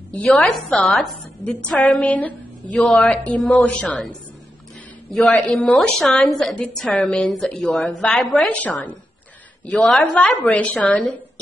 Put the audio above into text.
Your thoughts determine your emotions. Your emotions determines your vibration. Your vibration